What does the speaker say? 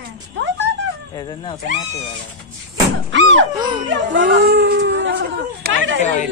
এজন্য ওকে না।